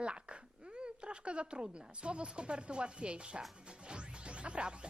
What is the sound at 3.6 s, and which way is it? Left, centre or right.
Music, right.